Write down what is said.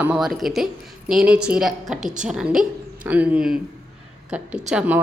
అమ్మవారికి అయితే నేనే చీర కట్టించానండి. కట్టించి అమ్మవారి.